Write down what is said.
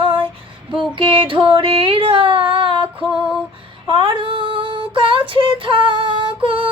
বুকে ধরে রাখো, আরো কাছে থাকো।